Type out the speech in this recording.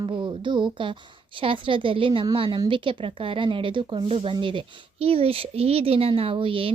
ಎಂಬುದು ಶಾಸ್ತ್ರದಲ್ಲಿ ನಮ್ಮ ನಂಬಿಕೆ ಪ್ರಕಾರ ನಡೆದುಕೊಂಡು ಬಂದಿದೆ. ಈ ದಿನ ನಾವು ಏನು.